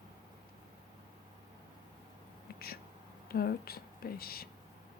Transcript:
3, 4, 5.